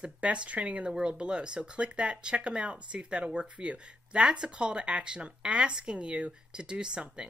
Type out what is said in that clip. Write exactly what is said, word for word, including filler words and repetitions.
The best training in the world below. So click that, check them out, see if that'll work for you. That's a call to action. I'm asking you to do something.